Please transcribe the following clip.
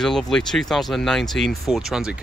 A lovely 2019 Ford Transit.